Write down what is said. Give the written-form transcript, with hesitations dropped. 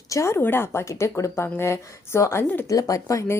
சாருவோட அப்பா கிட்ட கொடுப்பாங்க. ஸோ அந்த இடத்துல பத்மா என்ன